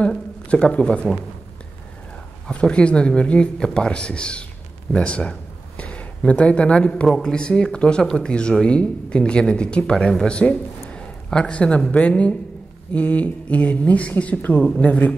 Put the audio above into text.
Σε κάποιο βαθμό. Αυτό αρχίζει να δημιουργεί επάρσεις μέσα. Μετά ήταν άλλη πρόκληση, εκτός από τη ζωή, την γενετική παρέμβαση, άρχισε να μπαίνει η ενίσχυση του νευρικού.